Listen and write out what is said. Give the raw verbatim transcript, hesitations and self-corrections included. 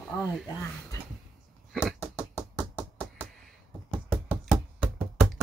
Oh, yeah.